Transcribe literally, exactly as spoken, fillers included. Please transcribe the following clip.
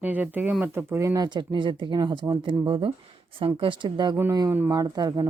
ಜೊತೆಗೆ ಮತ್ತು ಪುದೀನ ಚಟ್ನಿ ಜೊತೆಗೆ ಹಚ್ಕೊಂಡು ತಿನ್ಬೋದು. ಸಂಕಷ್ಟ ಇದ್ದಾಗೂ ಇವನು ಮಾಡ್ತಾರೆ. ಗಣ.